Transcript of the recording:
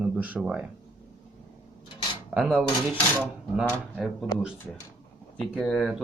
Дошиває. Аналогічно на подушці. Тільки тут.